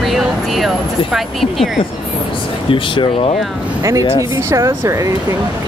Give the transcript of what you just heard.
Real deal, despite the appearance. You sure are. Any TV shows or anything?